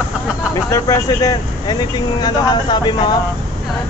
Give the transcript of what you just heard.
Mr. President, anything ano masasabi mo?